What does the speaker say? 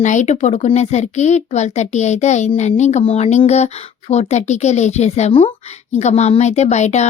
Night పడుకునేసరికి 12:30 అయితే అయిందండి. ఇంకా మార్నింగ్ 4:30కే లేచేసాము. ఇంకా మా అమ్మ అయితే బయట.